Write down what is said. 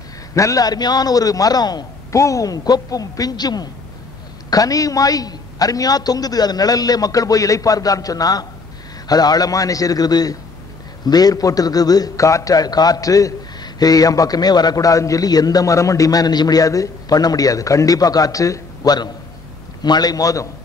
நல்ல அருமையான ஒரு மரம், பூவும் கொப்பும் பிஞ்சும் கனியுமாய் அருமையா தொங்குது. அது நிழல்ல மக்கள் போய் இளைப்பார்களான்னு சொன்னா அது ஆழமா என்ன செய்திருக்கிறது? வேர் போட்டு இருக்குது. காற்று என் பக்கமே வரக்கூடாதுன்னு சொல்லி எந்த மரமும் டிமாண்ட் நினைச்ச முடியாது, பண்ண முடியாது. கண்டிப்பா காற்று வரும், மழை மோதும்.